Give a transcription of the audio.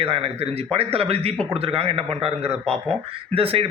தான் எனக்கு தெரிஞ்சு. படைத்தளபதி தீபக் கொடுத்துருக்காங்க, என்ன பண்ணுறாருங்கிறத பார்ப்போம். இந்த சைடு.